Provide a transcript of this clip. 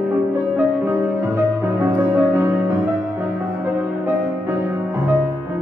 (no speech)